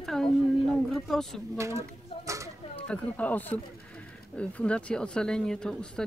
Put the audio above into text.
Fajną grupę osób, bo ta grupa osób, Fundacja Ocalenie to